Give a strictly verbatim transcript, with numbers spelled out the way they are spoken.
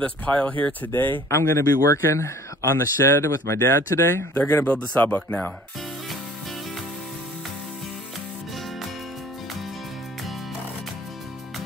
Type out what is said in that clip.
This pile here today. I'm gonna be working on the shed with my dad today. They're gonna build the sawbuck now.